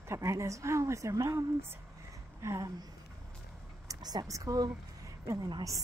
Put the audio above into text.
That were in as well with their moms. So that was cool. Really nice.